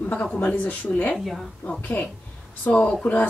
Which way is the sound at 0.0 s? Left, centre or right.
Left.